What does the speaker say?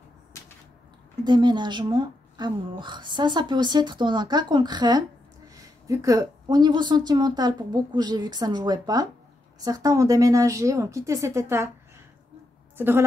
Déménagement, amour. Ça peut aussi être dans un cas concret, vu que au niveau sentimental, pour beaucoup, j'ai vu que ça ne jouait pas. Certains vont déménager, vont quitter cet état, cette relation.